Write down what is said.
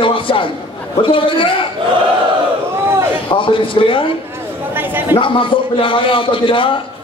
Tewaskan. Betul ke tidak? Hadirin sekalian, nak masuk pilihan raya atau tidak?